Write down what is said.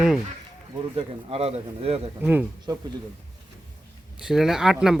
গরু দেখেন, আড়া দেখেন, এ দেখেন, সব কিছু দেখেন। সিরিয়ালে 8 নাম্বার।